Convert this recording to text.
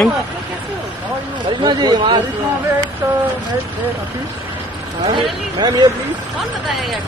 करिश्मा जी, ma'am ये please. कौन बताया?